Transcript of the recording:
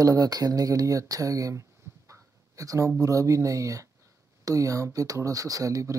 लगा खेलने के लिए, अच्छा है गेम, इतना बुरा भी नहीं है। तो यहाँ पे थोड़ा सा सेलिब्रेशन।